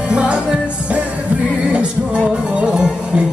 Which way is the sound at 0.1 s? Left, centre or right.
Right.